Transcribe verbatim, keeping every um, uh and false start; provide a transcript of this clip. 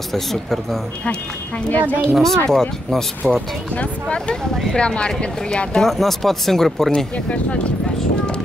Asta e super, da. Hai, hai, mergem. N-a spat, n-a spat. N-a spate? Prea mare pentru ea, da. N-a spat singură porni. E ca așa ceva.